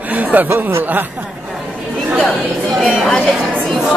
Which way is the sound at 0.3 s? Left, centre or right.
Right.